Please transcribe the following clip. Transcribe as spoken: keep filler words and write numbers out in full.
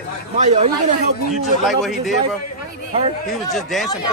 Maya, are you gonna help? You just like what he did, bro? Her? He was just dancing.